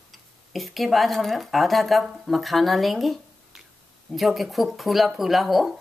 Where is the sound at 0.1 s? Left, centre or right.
Centre.